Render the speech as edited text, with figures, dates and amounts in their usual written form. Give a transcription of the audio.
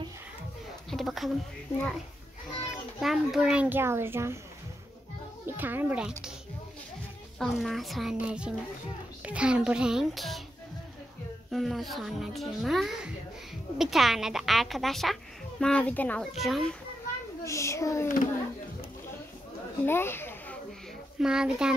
Hadi bakalım. Ben bu rengi alacağım. Bir tane bu renk. Ondan sonra bir tane bu renk. Ondan sonra bir tane de arkadaşlar maviden alacağım. Şöyle maviden.